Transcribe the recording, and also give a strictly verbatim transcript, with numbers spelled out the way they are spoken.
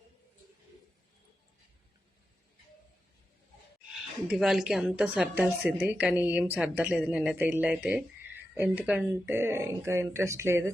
దివాళికి అంతా సర్దాల్సింది, కానీ ఏం సర్దలేదు నేనైతే ఇల్లు అయితే, ఎందుకంటే ఇంకా ఇంట్రెస్ట్ లేదు.